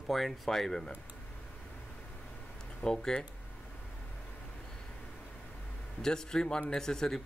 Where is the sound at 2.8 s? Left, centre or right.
Centre.